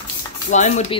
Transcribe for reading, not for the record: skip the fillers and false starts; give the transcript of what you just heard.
Lime would be